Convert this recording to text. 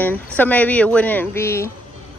So maybe it wouldn't be.